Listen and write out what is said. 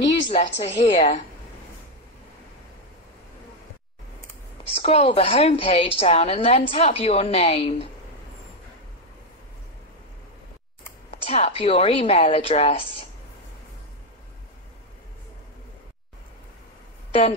Newsletter here. Scroll the home page down and then tap your name. Tap your email address. Then